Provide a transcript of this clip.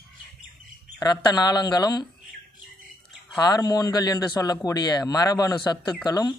இரத்த நாளங்களும் ஹார்மோன்கள் என்று சொல்லக்கூடிய மரபணு சத்துக்களும்.